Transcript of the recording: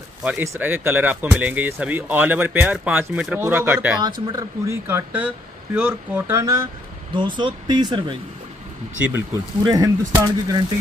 और इस तरह के कलर आपको मिलेंगे। ये सभी ऑल ओवर पे है और 5 मीटर पूरा कट है। 5 मीटर पूरी cut, pure cotton, 230 रुपए। जी बिल्कुल, पूरे हिंदुस्तान की गारंटी।